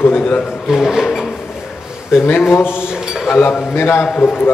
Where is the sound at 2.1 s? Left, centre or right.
Left.